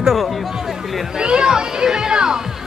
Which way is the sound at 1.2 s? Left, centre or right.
Centre.